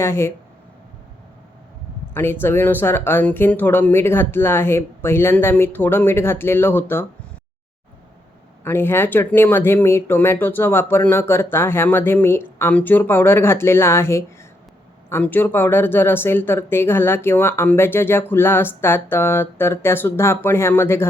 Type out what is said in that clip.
आहे. आणि चवीनुसार आणखीन थोडं मीठ घातलं आहे. पहिल्यांदा मी थोडं मीठ घातलेलं होतं. आणि ह्या चटणीमध्ये मी टोमॅटोचा वापर न करता ह्यामध्ये मी आमचूर पावडर घातलेला आहे. आमचूर पावडर जर असेल तर ते घाला किंवा आंब्याच्या ज्या खुला असतात तर त्यासुद्धा आपण ह्यामध्ये घालू.